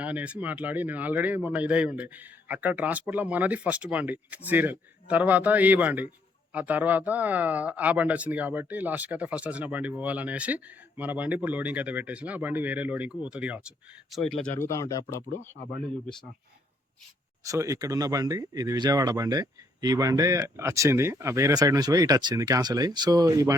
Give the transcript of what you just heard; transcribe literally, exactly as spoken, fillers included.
అనేసి మాట్లాడి నేను ఆల్రెడీ మొన్న ఇదై ఉండే అక్కడ ట్రాన్స్పోర్ట్లో మనది ఫస్ట్ బండి సీరియల్, తర్వాత ఈ బండి, ఆ తర్వాత ఆ బండి వచ్చింది కాబట్టి లాస్ట్కి అయితే ఫస్ట్ వచ్చిన బండి పోవాలనేసి మన బండి ఇప్పుడు లోడింగ్ అయితే పెట్టేసిన. ఆ బండి వేరే లోడింగ్కి పోతుంది కావచ్చు. సో ఇట్లా జరుగుతూ ఉంటాయి అప్పుడప్పుడు. ఆ బండి చూపిస్తాను. సో ఇక్కడ ఉన్న బండి ఇది విజయవాడ బండే. ఈ బండే వచ్చింది, ఆ వేరే సైడ్ నుంచి పోయి ఇటు వచ్చింది క్యాన్సిల్ అయ్యి. సో ఈ బండి.